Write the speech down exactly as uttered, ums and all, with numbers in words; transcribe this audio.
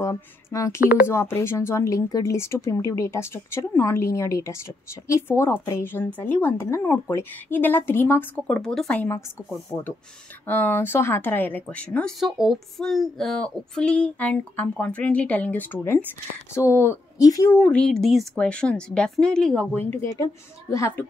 Queues operations on linked list, primitive data structure, non linear data structure. ಈ four ಆಪ್ರೇಷನ್ಸಲ್ಲಿ ಒಂದನ್ನು ನೋಡ್ಕೊಳ್ಳಿ. ಇದೆಲ್ಲ three ಮಾರ್ಕ್ಸ್ಗೂ ಕೊಡ್ಬೋದು, five ಮಾರ್ಕ್ಸ್ಗೂ ಕೊಡ್ಬೋದು. So ಆ ಥರ ಇದೆ question. So hopeful hopefully and I am confidently telling you students, so if you read these questions, definitely you are going to get, you have to.